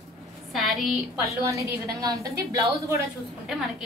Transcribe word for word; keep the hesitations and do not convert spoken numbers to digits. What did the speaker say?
శారీ పళ్ళు అనేది ఈ విధంగా ఉంటుంది. బ్లౌజ్ కూడా చూసుకుంటే మనకి.